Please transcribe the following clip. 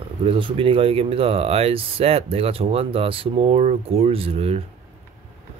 그래서 수빈이가 얘기합니다. I set, 내가 정한다. Small goals를.